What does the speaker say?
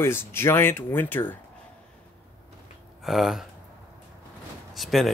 Is Giant Winter spinach.